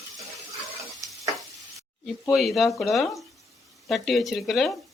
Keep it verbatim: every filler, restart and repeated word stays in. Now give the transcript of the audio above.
இப்போது இதாக கூட தட்டி வச்சுருக்கிற.